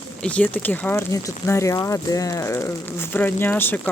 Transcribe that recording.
Є такі гарні тут наряди, вбрання шикарне.